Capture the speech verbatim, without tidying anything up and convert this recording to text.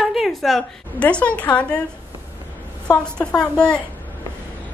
I do? So this one kind of flumps the front, but.